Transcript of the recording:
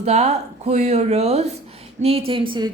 Da koyuyoruz. Neyi temsil